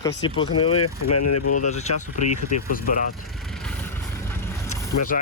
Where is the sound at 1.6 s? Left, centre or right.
Left.